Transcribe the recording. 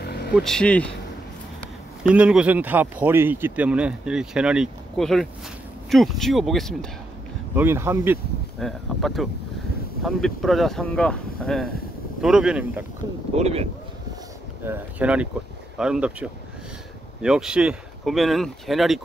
꽃이 있는 곳은 다 벌이 있기 때문에 이렇게 개나리 꽃을 쭉 찍어 보겠습니다. 여긴 한빛 아파트, 한빛 프라자 상가 도로변입니다. 큰 도로변. 개나리 꽃 아름답죠. 역시 봄에는 개나리.